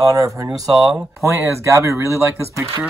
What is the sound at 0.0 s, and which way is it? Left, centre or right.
Speech, right.